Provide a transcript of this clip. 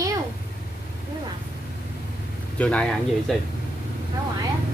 Nhiêu? Trưa nay ăn gì chị? Ở ngoài á.